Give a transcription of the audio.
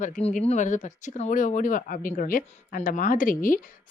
பாரு, கின் கின்னு வருது பாரு, சீக்கிரம் ஓடி வா ஓடி வா அப்படிங்கிறோம் இல்லையா? அந்த மாதிரி.